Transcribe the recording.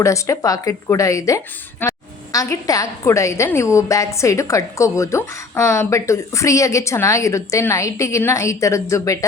ಕೂಡ ಅಷ್ಟೇ, ಪಾಕೆಟ್ ಕೂಡ ಇದೆ, ಹಾಗೆ ಟ್ಯಾಗ್ ಕೂಡ ಇದೆ. ನೀವು ಬ್ಯಾಕ್ ಸೈಡು ಕಟ್ಕೋಬೋದು. ಬಟ್ ಫ್ರೀಯಾಗಿ ಚೆನ್ನಾಗಿರುತ್ತೆ. ನೈಟಿಗಿನ್ನ ಈ ಥರದ್ದು ಬೆಟರ್.